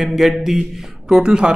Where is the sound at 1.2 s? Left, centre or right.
Centre.